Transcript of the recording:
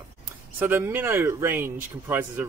So the Minnow range comprises a